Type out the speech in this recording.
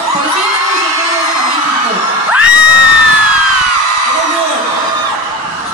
Por fin hemos llegado hasta México. 여러분.